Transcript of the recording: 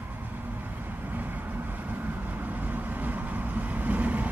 (no speech)